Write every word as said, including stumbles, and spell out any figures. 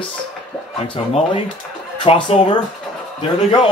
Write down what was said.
Thanks to Molly. Crossover. There they go.